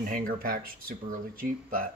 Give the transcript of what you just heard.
Hanger packs super really cheap, but.